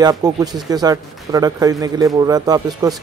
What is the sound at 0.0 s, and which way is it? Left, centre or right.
A man's voice, centre.